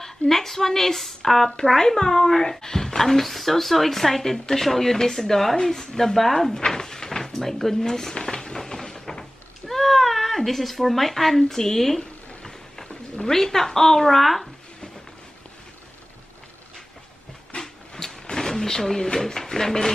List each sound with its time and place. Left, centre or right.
0.0 s speech: centre
1.8 s speech: centre
6.5 s drawer open or close: centre
9.7 s cat: centre
11.4 s speech: centre
12.4 s a sound: centre
13.2 s speech: centre
17.6 s a sound: centre
19.1 s speech: centre